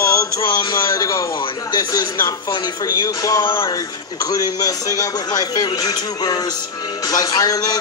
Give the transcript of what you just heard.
Drama to go on. This is not funny for you, Clark. Including messing up with my favorite YouTubers like Ireland.